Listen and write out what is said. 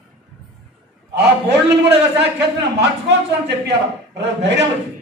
ఆ బోర్డులను కూడా వ్యవసాయ క్షేత్రంగా మార్చుకోవచ్చు అని చెప్పి అలా ప్రజలకు ధైర్యం వచ్చింది.